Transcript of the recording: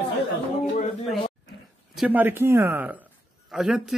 Tia Mariquinha, a gente